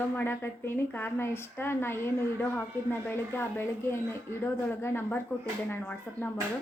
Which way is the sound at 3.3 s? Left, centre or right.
Left.